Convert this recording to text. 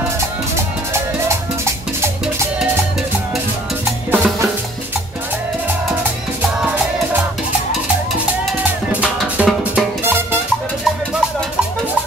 (no speech)